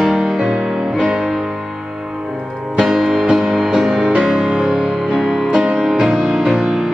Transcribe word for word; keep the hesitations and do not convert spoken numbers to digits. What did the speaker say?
(no speech)